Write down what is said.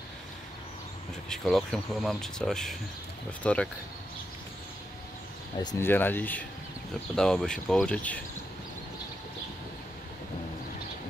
Może jakieś kolokwium chyba mam czy coś we wtorek. A jest niedziela dziś, że podałoby się pouczyć.